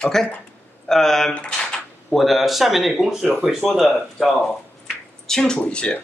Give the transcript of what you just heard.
OK，我的下面那个公式会说的比较清楚一些。